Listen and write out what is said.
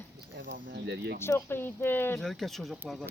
Biz ev almaya İleriye git. Çok iyidir. Özellikle çocuklarda.